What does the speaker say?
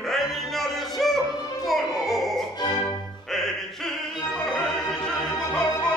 E in aria su volò, e in cima.